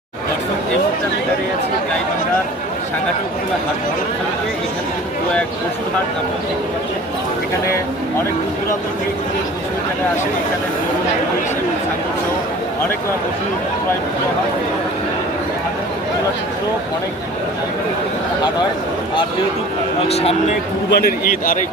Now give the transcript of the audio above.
দর্শক, এই মুহূর্তে আমি দাঁড়িয়ে আছি গাইবান্ধার সাঘাটা উপজেলার হাট ভরতখালীতে। এখানে কিন্তু এক পশুর হাট আপনারা দেখতে পাচ্ছেন। এখানে অনেক দূর দূরান্ত থেকে কিন্তু পশু এখানে আসে। এখানে গরু, মহিষ এবং ছাগল সহ অনেক পশু ক্রয় বিক্রয় হয়। হাটের চিত্র অনেক হাট হয়। আর যেহেতু সামনে কুরবানির ঈদ, আর এই